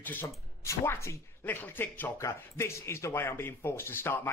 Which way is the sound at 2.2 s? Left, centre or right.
Left.